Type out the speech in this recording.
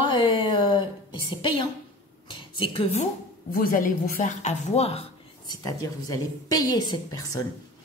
Et c'est payant. C'est que vous, vous allez vous faire avoir. C'est-à-dire, vous allez payer cette personne.